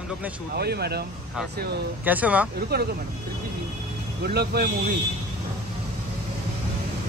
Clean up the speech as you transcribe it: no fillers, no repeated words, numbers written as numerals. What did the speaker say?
हम लोग ने shoot. How are you, madam? हाँ। कैसे हो? कैसे हो मैम? रुको रुको madam. Preeti ji, good luck for movie.